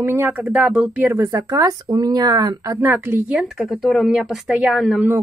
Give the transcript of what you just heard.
У меня, когда был первый заказ, у меня одна клиентка, которая у меня постоянно много